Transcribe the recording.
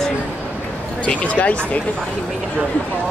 Tickets, guys, tickets.